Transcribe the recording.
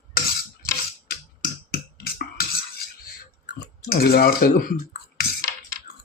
అది రావట్లేదు.